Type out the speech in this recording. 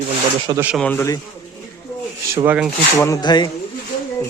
জীবন সদস্য মণ্ডলী, শুভাকাঙ্ক্ষী, শুভানুধ্যায়ী।